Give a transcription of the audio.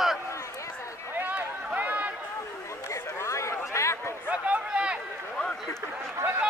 Look over that!